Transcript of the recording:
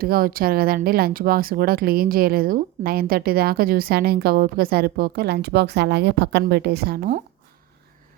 వచ్చారు కదండి. Lunch box కూడా క్లీన్ చేయలేదు. 9:30 దాకా చూశాను, ఇంకా ఓపిక సరిపోక లంచ్ బాక్స్ అలాగే పక్కన పెట్టేశాను.